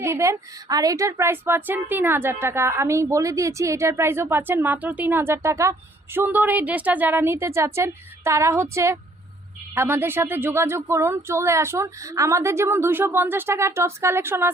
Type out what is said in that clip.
দিবেন। আর এটার প্রাইস পাচ্ছেন 3000 টাকা। আমি বলে দিয়েছি, এটার প্রাইসও পাচ্ছেন মাত্র 3000 টাকা। সুন্দর এই ড্রেসটা যারা নিতে চাচ্ছেন তারা হচ্ছে আমাদের সাথে যোগাযোগ করুন, চলে আসুন। আমাদের যেমন 250 টাকা টপস কালেকশন।